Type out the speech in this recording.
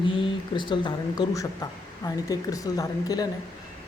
तुम्ही क्रिस्टल धारण करू शकता आणि ते क्रिस्टल धारण केल्याने.